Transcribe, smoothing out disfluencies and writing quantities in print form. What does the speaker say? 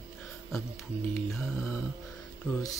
Ampunilah dosa.